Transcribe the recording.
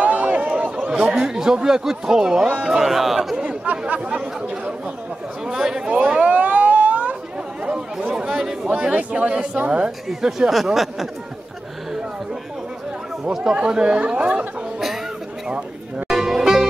Ils ont bu un coup de trop, hein. Voilà. On dirait qu'ils redescendent. Ouais, ils se cherchent, hein. Ils vont se tamponner. Ah.